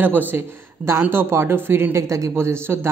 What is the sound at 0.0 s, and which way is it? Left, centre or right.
Speech, right.